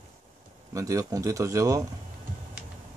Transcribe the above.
22 puntitos llevo.